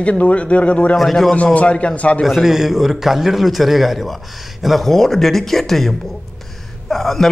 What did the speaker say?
എനിക്കും ദീർഘദൂരം അതിനെക്കുറിച്ച് സംസാരിക്കാൻ സാധ്യമല്ല. ഒരു കല്ലിടൽ ചെറിയ കാര്യമാണ്. എന്നാൽ ഹോൾ ഡെഡിക്കേറ്റ് ചെയ്യുമ്പോൾ.